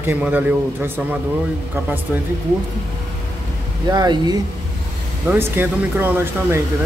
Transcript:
Queimando ali o transformador e o capacitor entra em curto. E aí não esquenta o micro-ondas também, entendeu?